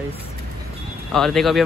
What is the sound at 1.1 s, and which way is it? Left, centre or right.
Speech, centre.